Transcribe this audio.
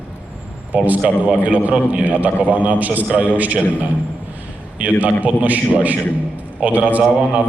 Polska była wielokrotnie atakowana przez kraje ościenne. Jednak podnosiła się, odradzała nawet.